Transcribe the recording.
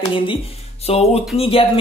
in Hindi. So उतनी gap में।